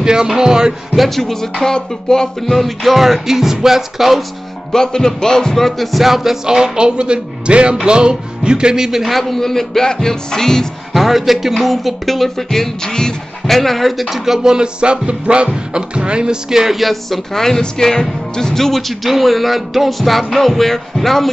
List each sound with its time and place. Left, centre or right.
0.0 s music: centre
0.4 s speech: centre
0.9 s music: centre
2.5 s speech: centre
4.7 s speech: centre
10.9 s speech: centre